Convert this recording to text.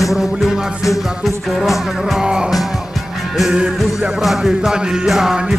Врублю на всю катушку рок-н-ролл. И пусть для пропитания не